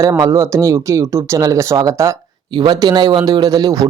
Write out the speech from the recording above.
Mallu Athani UK YouTube ಚಾನಲ್ಗೆ ಸ್ವಾಗತ. ಇವತ್ತಿನ ಈ ಒಂದು ವಿಡಿಯೋದಲ್ಲಿ.